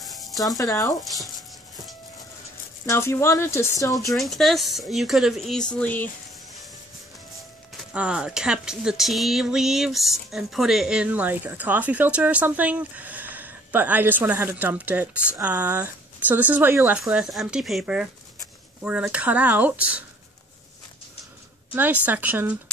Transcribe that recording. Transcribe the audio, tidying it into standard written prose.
Dump it out. Now, if you wanted to still drink this, you could have easily kept the tea leaves and put it in like a coffee filter or something, but I just went ahead and dumped it. So this is what you're left with, empty paper. We're going to cut out a nice section.